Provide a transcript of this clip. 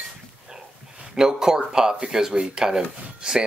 No cork pop because we kind of